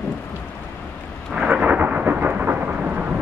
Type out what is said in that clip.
(no speech)